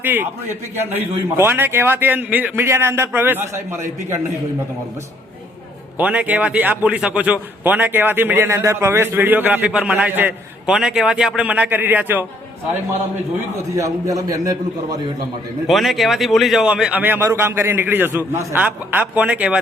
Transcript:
આપણું AP card નહીં જોયું મારા. કોને કહેવાથી મીડિયાના અંદર પ્રવેશ? ના સાહેબ, મારા એપી કાર્ડ નહીં જોયું મેં તમારું, બસ. કોને કહેવાથી આપ બોલી શકો છો? કોને કહેવાથી મીડિયાની અંદર પ્રવેશ, વિડીયોગ્રાફી પર મનાય છે? કોને કહેવાથી આપણે મના કરી રહ્યા છો? સાહેબ, મારા મેં જોયું જ નથી યાર. હું પેલા બેનને પેલું કરવા રહ્યો એટલા માટે કોને કહેવાથી બોલી જાઓ? અમે અમારું કામ કરીને નીકળી જશું. ના, સાહેબ. આપ કોને કહેવાથી?